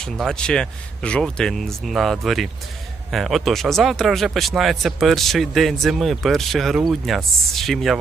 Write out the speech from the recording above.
Наче жовтень на дворі. Отож, а завтра вже починається перший день зими, 1 грудня, з чим я